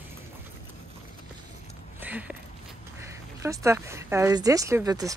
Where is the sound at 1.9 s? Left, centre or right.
Centre.